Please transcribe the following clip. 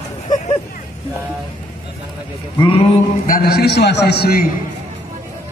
Guru dan siswa-siswi.